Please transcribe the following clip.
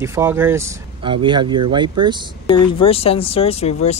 Defoggers, we have your wipers, your reverse sensors, reverse.